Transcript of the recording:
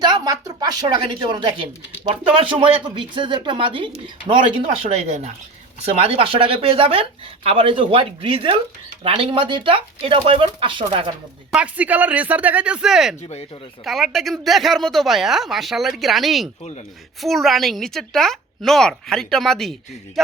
এটা মাত্র 500 টাকা নিতে পারেন। দেখেন বর্তমান সময় এত বিগ সাইজের একটা মাদি নরে কিন্তু 500 টাকা দেয় না। আচ্ছা, মাদি 500 টাকা পেয়ে যাবেন। আবার এই যে white grizzle running মাদি, এটাও পাইবেন 500 টাকার মধ্যে। Maksi colour racer দেখাইতেছেন। জি ভাই, এটা রেসার। কালারটা কিন্তু দেখার মতো ভাই। হ্যাঁ, মাশাআল্লাহ, এটা কি running? Full running. Full running. নিচেরটা নর, হাড়িটা মাদি। জি।